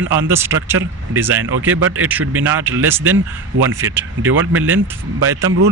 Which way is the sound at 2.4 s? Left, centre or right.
Centre.